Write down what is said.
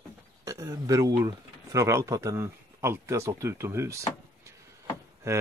Beror framförallt på att den alltid har stått utomhus.